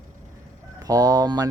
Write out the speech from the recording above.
พอมัน